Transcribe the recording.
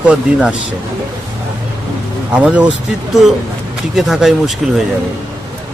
দিন আসছে, আমাদের অস্তিত্ব টিকে থাকাই মুশকিল হয়ে যাবে।